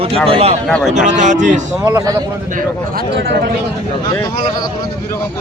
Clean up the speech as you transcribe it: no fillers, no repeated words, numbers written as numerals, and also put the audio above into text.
না ভাই, না ভাই, না। তোমার সাথে কোনোদিন।